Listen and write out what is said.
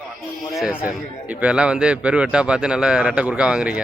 சரி சரி. இப்போ எல்லாம் வந்து பெருவெட்டாக பார்த்து நல்லா ரெட்டை குறுக்கா வாங்குறீங்க.